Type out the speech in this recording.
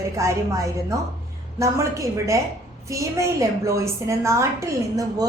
ഒരു കാര്യമായിരുന്നു. നമ്മൾക്ക് ഇവിടെ ഫീമെയിൽ എംപ്ലോയീസിന് നാട്ടിൽ നിന്ന്.